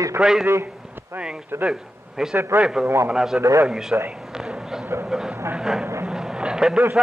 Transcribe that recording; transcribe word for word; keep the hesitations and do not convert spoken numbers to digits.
Crazy things to do. He said, pray for the woman. I said, the hell you say. Said, do something.